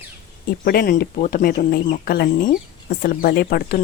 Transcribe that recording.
ఇప్పుడేనండి పూత మీద ఉన్న ఈ మొక్కలన్నీ అసలు భలే పడుతున్నాయి.